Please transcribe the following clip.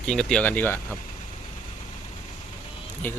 กินก๋วยเตี๋ยวกันดีกว่าครับ นี่คือ